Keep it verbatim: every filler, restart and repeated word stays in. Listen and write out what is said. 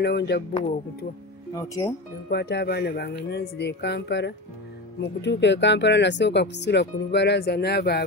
Wo nja bbuwa obutwa. Otyo. Nenkwata abaana bange nenzira e Kampala. Mu kutuuka e Kampala nasooka kusula ku lubalaza n'abo.